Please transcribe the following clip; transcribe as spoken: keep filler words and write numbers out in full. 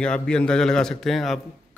आप भी अंदाज़ा लगा सकते हैं आप।